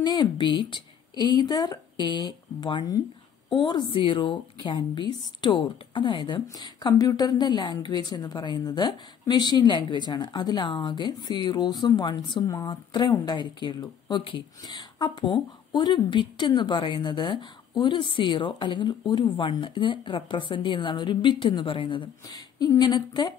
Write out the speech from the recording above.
In a bit either a 1 or 0 can be stored. അതായത് കമ്പ്യൂട്ടറിന്റെ language എന്ന് പറയുന്നത് മെഷീൻ language ആണ്. അതിലാകെ സീറോസും വൺസും മാത്രമേ ഉണ്ടായിരിക്കുകയുള്ളൂ. ഓക്കെ, അപ്പോൾ ഒരു ബിറ്റ് എന്ന് പറയുന്നത് ഒരു സീറോ അല്ലെങ്കിൽ ഒരു വൺ, ഇത് റെപ്രസെന്റ് ചെയ്യുന്നതാണ് ഒരു ബിറ്റ് എന്ന് പറയുന്നത്. ഇങ്ങനത്തെ